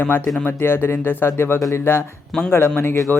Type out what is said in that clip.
ಮಾತಿನ ಮಧ್ಯೆ ಅದರಿಂದ ಸಾಧ್ಯವಾಗಲಿಲ್ಲ. ಮಂಗಳಮ್ಮನಿಗೆ.